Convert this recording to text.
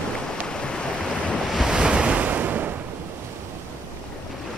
(no speech)